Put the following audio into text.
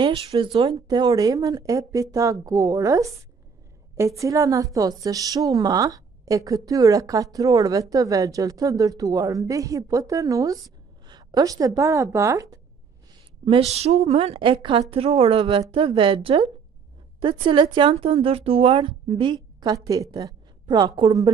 Ne shfrytëzojmë teoremën e Pitagorës, e cila na thotë se shuma e këtyre katrorëve të vegjël të ndërtuar mbi hipotenuzë është e barabartë me shumën e katrorëve të vegjël të cilët janë të ndërtuar mbi katete. Pra, kur.